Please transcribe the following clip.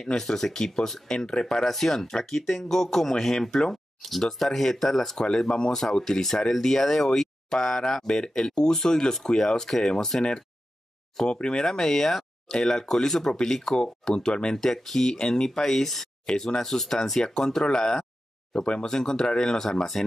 Nuestros equipos en reparación. Aquí tengo como ejemplo dos tarjetas, las cuales vamos a utilizar el día de hoy para ver el uso y los cuidados que debemos tener. Como primera medida, el alcohol isopropílico, puntualmente aquí en mi país, es una sustancia controlada. Lo podemos encontrar en los almacenes.